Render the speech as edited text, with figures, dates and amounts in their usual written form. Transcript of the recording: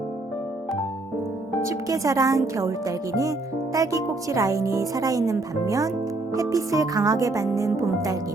춥게 자란 겨울 딸기는 딸기 꼭지 라인이 살아있는 반면 햇빛을 강하게 받는 봄딸기는